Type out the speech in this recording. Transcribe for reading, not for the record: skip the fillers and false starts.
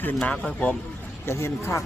เห็นหน้าข้อยพร้อม อยากเห็นขา